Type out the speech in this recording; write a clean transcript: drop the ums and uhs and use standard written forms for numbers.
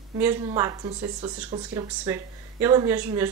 Mesmo mate, não sei se vocês conseguiram perceber. Ele é mesmo, mesmo.